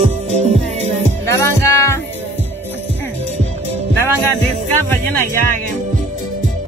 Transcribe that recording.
Ndapanga discover china chake.